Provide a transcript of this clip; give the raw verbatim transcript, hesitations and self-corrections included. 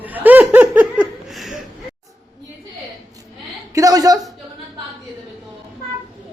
কিতা কইছস? জগন্নাথ বাদ দিয়ে দেবে তো।